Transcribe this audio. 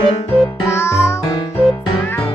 4, 6.